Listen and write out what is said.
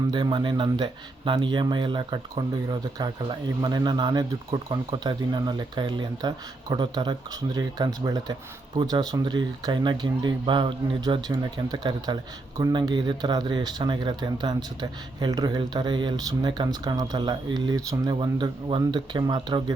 ಮುಂದೆ ಮನೆ ನಂದೇ, ನಾನು EMI ಎಲ್ಲ ಕಟ್ಕೊಂಡು ಇರೋದಕ್ಕಾಗಲ್ಲ, ಈ ಮನೆನ ನಾನೇ ದುಡ್ಡು ಕೊಟ್ಟು ಕೊಂಡ್ಕೊತಾ ಇದ್ದೀನಿ ಅನ್ನೋ ಲೆಕ್ಕ ಇರಲಿ ಅಂತ ಕೊಡೋ ಥರ ಸುಂದರಿಗೆ ಕನಸು ಬೀಳುತ್ತೆ. ಪೂಜಾ ಸುಂದರಿ ಕೈನ ಗಿಂಡಿ ಬಾ ನಿಜವಾದ ಜೀವನಕ್ಕೆ ಅಂತ ಕರೀತಾಳೆ. ಗುಂಡಂಗೆ ಇದೇ ಥರ ಆದರೆ ಎಷ್ಟು ಚೆನ್ನಾಗಿರುತ್ತೆ ಅಂತ ಅನಿಸುತ್ತೆ. ಎಲ್ಲರೂ ಹೇಳ್ತಾರೆ ಎಲ್ಲಿ ಸುಮ್ಮನೆ ಕನ್ಸು ಕಾಣೋದಲ್ಲ, ಇಲ್ಲಿ ಸುಮ್ಮನೆ ಒಂದಕ್ಕೆ ಮಾತ್ರ.